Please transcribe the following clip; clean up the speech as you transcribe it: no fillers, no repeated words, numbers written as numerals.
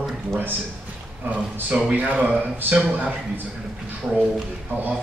Aggressive. So we have several attributes that kind of control how often.